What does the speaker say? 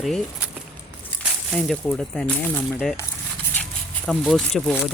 അതിന്റെ കൂടെ തന്നെ നമ്മുടെ കമ്പോസ്റ്റ് പോലെ.